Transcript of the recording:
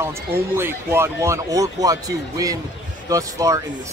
Only quad 1 or quad 2 win thus far in the